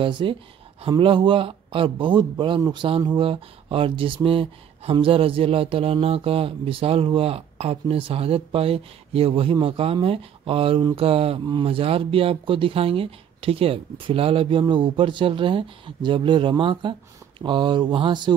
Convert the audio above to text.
से हमला हुआ और बहुत बड़ा नुकसान हुआ और जिसमें हमज़ा रज़ी अल्लाह तआला अन्हु का विसाल हुआ, आपने शहादत पाए। ये वही मकाम है और उनका मज़ार भी आपको दिखाएंगे, ठीक है। फ़िलहाल अभी हम लोग ऊपर चल रहे हैं जबल रमा का और वहाँ से।